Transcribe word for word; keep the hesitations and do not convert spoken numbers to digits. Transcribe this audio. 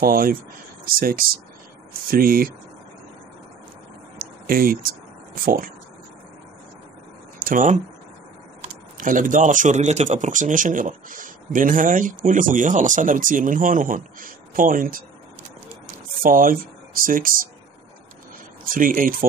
خمسة ستة ثلاثة ثمانية أربعة، تمام. هلا بدي اعرف شو ال relative approximation error بين هاي واللي فوقيها. خلص، هلا بتصير من هون وهون صفر فاصلة خمسة ستة ثلاثة ثمانية أربعة.